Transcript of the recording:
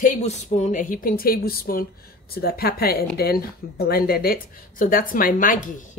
Tablespoon, a heaping tablespoon to the pepper, and then blended it. So that's my Maggi.